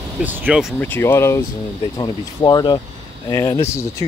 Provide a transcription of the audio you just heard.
This is Joe from Ritchey Autos in Daytona Beach, Florida, and this is a